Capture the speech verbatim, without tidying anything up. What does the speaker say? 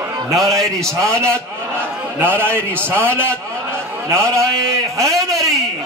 नाराए रिसालत, नाराए रिसालत, नाराए हैदरी।